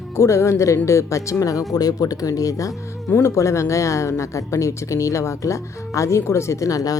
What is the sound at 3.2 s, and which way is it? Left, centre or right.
Speech, left.